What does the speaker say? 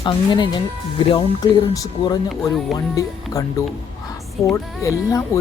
അങ്ങനെ ഞാൻ ground clearance കുറഞ്ഞ ഒരു വണ്ടി കണ്ടു. അപ്പോൾ എല്ലാം.